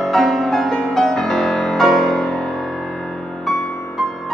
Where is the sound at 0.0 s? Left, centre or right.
Centre.